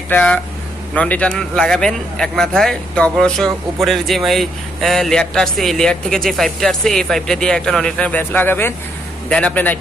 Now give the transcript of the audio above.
একটা নন রিটার্ন লাগাবেন এক মাথায়। তো অবশ্য উপরের যে লেয়ারটা আসছে, এই লেয়ার থেকে যে পাইপটা আসছে, এই পাইপটা দিয়ে একটা নন রিটার্ন ভ্যালভ লাগাবেন। দেন আপনি।